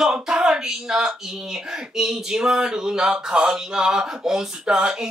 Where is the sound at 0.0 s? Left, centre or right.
Centre.